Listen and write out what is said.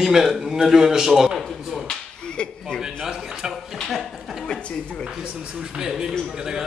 Në lojën e shahut. Po me nalë këto. Së mësu shpejt me lujtë, këta.